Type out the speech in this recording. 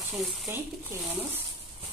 Bem pequenos.